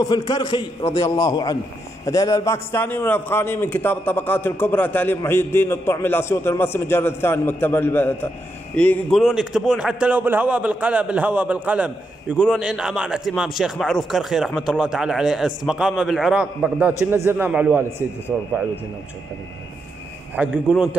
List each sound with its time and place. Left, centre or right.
0.0 s a man's voice: centre
20.3 s a man's voice: centre